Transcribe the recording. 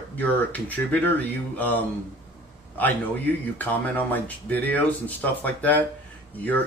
You're a contributor. You, I know you. You comment on my videos and stuff like that.